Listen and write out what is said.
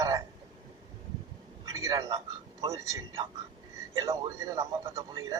அடிக்கிறான்னா போயிருச்சுன்ட்டான். எல்லாம் ஒரிஜினல் அம்மா பெத்த பிள்ளைங்க தான்.